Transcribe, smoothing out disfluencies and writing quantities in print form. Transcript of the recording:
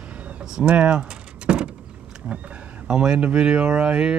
So now, I'm gonna end the video right here.